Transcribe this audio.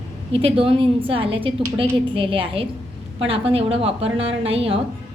इथे 2 इंच आल्याचे तुकडे घेतलेले आहेत, पण आपण एवढं वापरणार नाही आहोत.